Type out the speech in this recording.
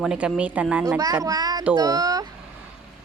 Mo ni kami tanan nagkadto.